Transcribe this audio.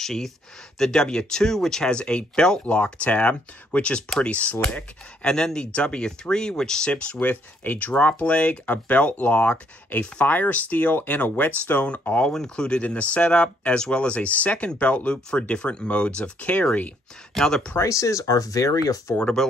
Sheath, the W2, which has a belt lock tab, which is pretty slick, and then the W3, which ships with a drop leg, a belt lock, a Firesteel, and a whetstone, all included in the setup, as well as a second belt loop for different modes of carry. Now, the prices are very affordable.